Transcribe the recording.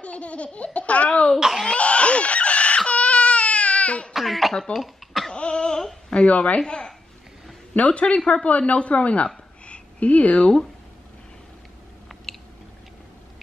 How? Don't turn purple. Are you all right? No turning purple and no throwing up. Ew.